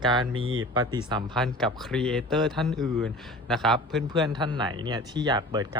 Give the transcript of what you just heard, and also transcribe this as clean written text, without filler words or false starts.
การมีปฏิสัมพันธ์กับครีเอเตอร์ท่านอื่นนะครับ เพื่อนๆท่านไหนเนี่ยที่อยากเปิด